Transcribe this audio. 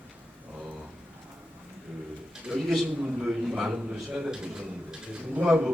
여기 계신 분들, 이 많은 분들 시간 내서 오셨는데 제가 궁금한